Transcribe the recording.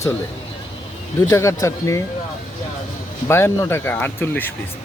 চলে। 2 টাকার চাটনি 52 টাকা 48 পিস।